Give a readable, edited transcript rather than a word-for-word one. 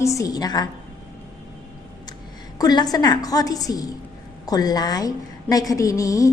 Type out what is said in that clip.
ที่ 4 นะคะ คุณลักษณะข้อที่ 4 คนร้ายในคดีนี้